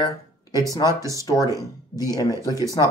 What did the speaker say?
It's not distorting the image. Like, it's not